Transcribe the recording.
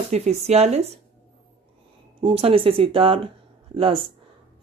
Artificiales. Vamos a necesitar las